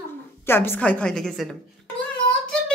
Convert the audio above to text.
Gel biz kaykayla gezelim.